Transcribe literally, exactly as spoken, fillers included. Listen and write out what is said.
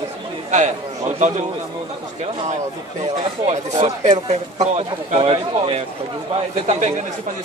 É, Pode na, na costela não, mas do pé lá. Pode, pode. Pé no pé. Pode, o cara pode, pode. É, pode derrubar. Você tá pegando assim, fazer.